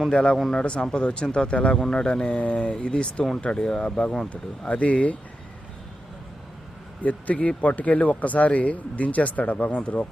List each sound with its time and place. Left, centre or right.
0.1 s speech: left
4.6 s speech: left
7.0 s speech: left